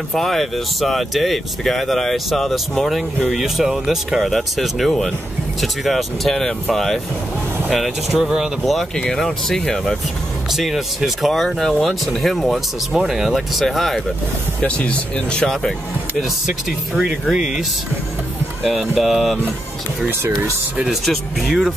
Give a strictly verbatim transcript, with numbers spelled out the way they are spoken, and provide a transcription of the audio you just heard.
M five is uh, Dave's, the guy that I saw this morning who used to own this car. That's his new one. It's a two thousand ten M five. And I just drove around the block again. I don't see him. I've seen his, his car now once and him once this morning. I'd like to say hi, but I guess he's in shopping. It is sixty-three degrees, and um, it's a three series. It is just beautiful.